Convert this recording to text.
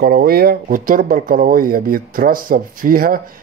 القلوية، والتربة القلوية بيترسب فيها.